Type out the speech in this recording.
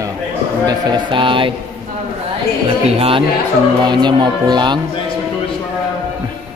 Udah selesai latihan, semuanya mau pulang.